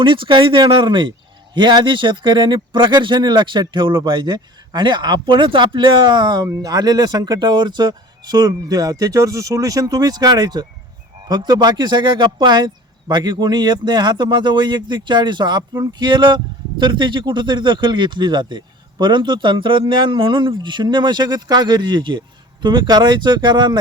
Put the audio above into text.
कोणीच काही देणार नाही. हे आधी शेतकऱ्यांनी प्रकर्षाने लक्षात ठेवलं पाहिजे आणि आपणच आपल्या आलेल्या संकटावरचं त्याच्यावरचं सोल्युशन तुम्हीच काढायचं. फक्त बाकी सगळ्या गप्पा आहेत, बाकी कोणी येत नाही. हा तर माझा वैयक्तिक 40. आपण केलं तर त्याची कुठंतरी दखल घेतली जाते. परंतु तंत्रज्ञान म्हणून शून्य मशागत का गरजेची आहे? तुम्ही करायचं करा.